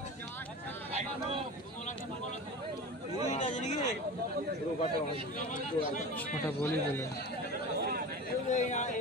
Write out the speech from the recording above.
6টা বলই পেল।